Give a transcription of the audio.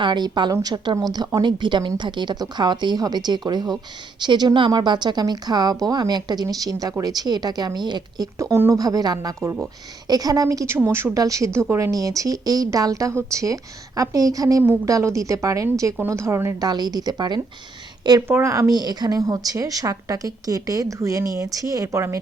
আর এই পালং শাকটার মধ্যে অনেক ভিটামিন থাকে, এটা তো খাওয়াতেই হবে যে করে হোক। সেজন্য আমার বাচ্চাকে আমি খাওয়াবো। আমি একটা জিনিস চিন্তা করেছি, এটাকে আমি একটু অন্যভাবে রান্না করব। এখানে আমি কিছু মসুর ডাল সিদ্ধ করে নিয়েছি। এই ডালটা হচ্ছে, আপনি এখানে মুগ ডালও দিতে পারেন, যে কোনো ধরনের ডালই দিতে পারেন। এরপর আমি এখানে হচ্ছে শাকটাকে কেটে ধুয়ে নিয়েছি। এরপর আমি